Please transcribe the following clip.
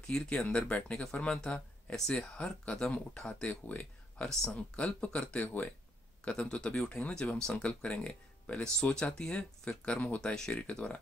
लकीर के अंदर बैठने का फरमान था। ऐसे हर कदम उठाते हुए, हर संकल्प करते हुए, कदम तो तभी उठेंगे ना जब हम संकल्प करेंगे। पहले सोच आती है, फिर कर्म होता है शरीर के द्वारा।